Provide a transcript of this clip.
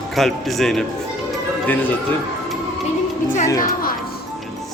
Kalpli Zeynep. Deniz atı. Benim bir tane daha var.